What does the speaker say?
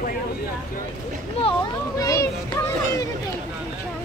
Mom, please, can I do the baby?